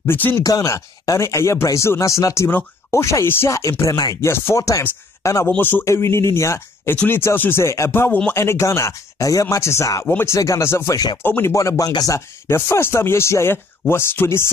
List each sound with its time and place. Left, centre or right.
0.0 s speech: left
0.4 s speech: left
3.8 s speech: left
4.2 s speech: left
5.6 s speech: left
5.9 s speech: left
10.0 s speech: left
10.3 s speech: left
11.5 s speech: left